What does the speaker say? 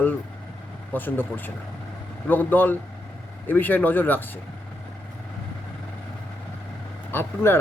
পছন্দ করছে না এবং দল এ বিষয়ে নজর রাখছে। আপনারা।